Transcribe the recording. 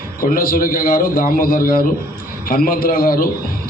కొండ సురేఖ గారు, దామోదర్ గారు, హనుమంతరావు గారు,